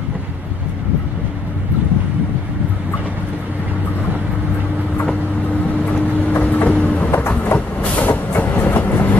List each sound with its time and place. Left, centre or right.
5.9 s vehicle: left
7.5 s train: left